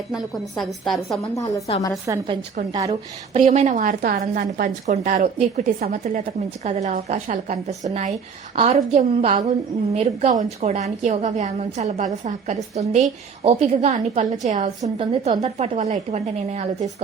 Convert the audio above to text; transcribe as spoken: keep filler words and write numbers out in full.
ప్రయత్నాలు కొనసాగిస్తారు. సంబంధాల సామరస్యాన్ని పెంచుకుంటారు. ప్రియమైన వారితో ఆనందాన్ని పంచుకుంటారు. ఈక్విటీ సమతుల్యతకు మించి కదలే అవకాశాలు కనిపిస్తున్నాయి. ఆరోగ్యం బాగు మెరుగ్గా ఉంచుకోవడానికి యోగా, వ్యాయామం చాలా బాగా సహకరిస్తుంది. ఓపికగా అన్ని పనులు చేయాల్సి ఉంటుంది. తొందరపాటు వల్ల ఎటువంటి నిర్ణయాలు తీసుకో.